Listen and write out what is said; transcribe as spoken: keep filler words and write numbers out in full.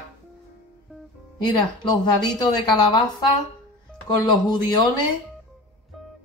Mira, los daditos de calabaza con los judiones.